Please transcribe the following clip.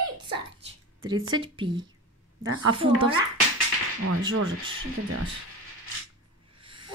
30. 30 p. Да? А фунтов? Ой, Жоржик, что ты делаешь?